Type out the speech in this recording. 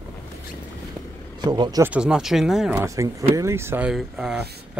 Sort of got just as much in there, I think, really. So.